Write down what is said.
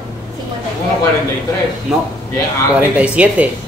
1.43. No, 47.